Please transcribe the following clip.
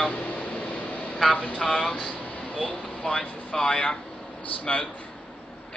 Carpet tiles, all compliant for fire, smoke.